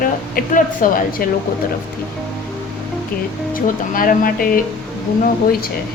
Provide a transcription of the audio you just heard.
એટલો જ સવાલ છે લોકો તરફથી કે જો તમારા માટે ગુનો હોય છે.